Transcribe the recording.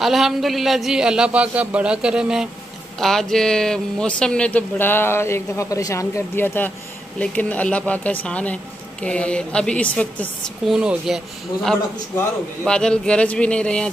अल्हम्दुलिल्लाह जी, अल्लाह पाक का बड़ा करम है। आज मौसम ने तो बड़ा एक दफ़ा परेशान कर दिया था, लेकिन अल्लाह पाक का एहसान है कि अभी इस वक्त सुकून हो गया है। अब खुशगवार हो गया, बादल गरज भी नहीं रहे हैं।